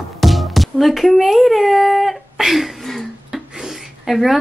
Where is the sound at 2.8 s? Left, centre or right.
Centre.